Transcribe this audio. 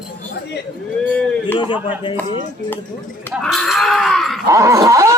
ఆహాహా!